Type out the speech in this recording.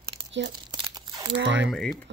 Yep. Primeape.